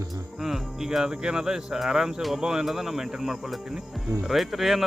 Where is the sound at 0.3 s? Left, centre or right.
Centre.